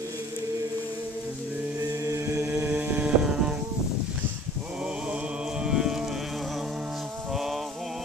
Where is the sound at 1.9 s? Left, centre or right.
Right.